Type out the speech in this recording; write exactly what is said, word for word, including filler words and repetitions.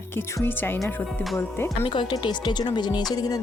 কিছুই চাই না সত্যি বলতে। আমি কয়েকটা টেস্টের জন্য ভেজে নিয়েছি, কিন্তু।